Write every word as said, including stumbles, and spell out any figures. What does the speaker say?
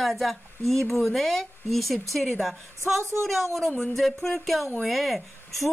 하자. 이분의 이십칠이다. 서술형으로 문제 풀 경우에 주